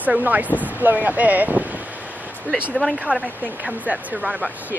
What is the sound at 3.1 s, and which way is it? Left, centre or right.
Speech, centre.